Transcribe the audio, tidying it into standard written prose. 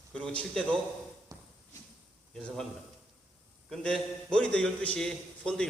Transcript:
그리고 칠 때도 연습합니다. 근데 머리도 12시, 손도.